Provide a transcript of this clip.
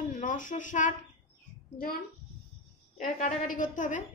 960 জন। এবার কাটাকাটি করতে হবে।